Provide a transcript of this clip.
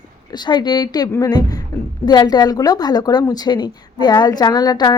সাইডে মানে দেয়াল টেয়ালগুলো ভালো করে মুছে নিই, দেয়াল জানালা।